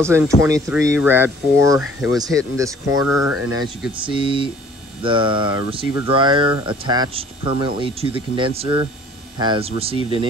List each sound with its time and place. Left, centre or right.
0.0 s speech: centre
4.0 s speech: centre